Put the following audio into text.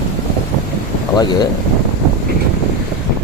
అలాగే.